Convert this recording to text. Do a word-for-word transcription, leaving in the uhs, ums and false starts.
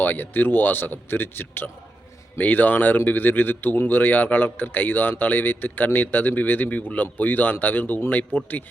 திருவாசகம் திருச்சிற்றம். மெய்தான் அரும்பி விதிர் விதித்து உன்விரையார் கழற்கண் கைதான் தலை வைத்து கண்ணீர் ததும்பி வெதும்பி உள்ளம் பொய்தான் தவிர்ந்து உன்னை போற்றி.